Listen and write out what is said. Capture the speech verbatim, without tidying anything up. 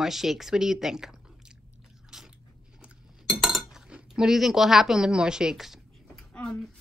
More shakes. What do you think? What do you think will happen with more shakes? Um.